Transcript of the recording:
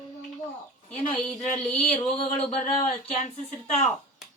ಏನೋ ಇದ್ರಲ್ಲಿ ರೋಗಗಳು ಬರೋ ಚಾನ್ಸಸ್ ಇರ್ತಾವ.